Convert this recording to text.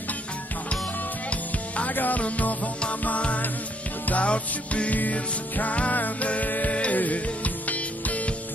I got enough on my mind without you being so kind.